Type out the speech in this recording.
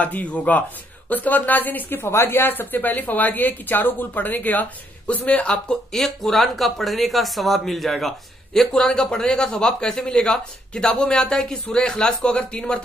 ही होगा। उसके बाद नाज़रीन इसकी फ़वाइद यह है, सबसे पहली फ़वाइद यह है कि चारों कुल पढ़ने के उसमें आपको एक कुरान का पढ़ने का सवाब मिल जाएगा। एक कुरान का पढ़ने का सवाब कैसे मिलेगा? किताबों में आता है कि सूरह इखलास को अगर 3 मरतबा।